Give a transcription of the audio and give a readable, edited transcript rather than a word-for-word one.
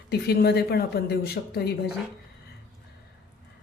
टिफिनमध्ये पण आपण देऊ शकतो ही भाजी.